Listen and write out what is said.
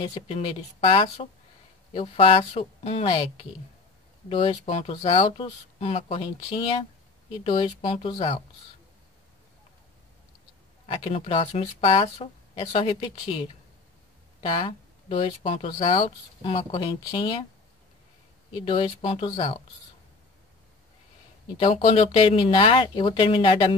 Nesse primeiro espaço, eu faço um leque, dois pontos altos, uma correntinha e dois pontos altos. Aqui no próximo espaço é só repetir, tá? Dois pontos altos, uma correntinha e dois pontos altos. Então, quando eu terminar, eu vou terminar da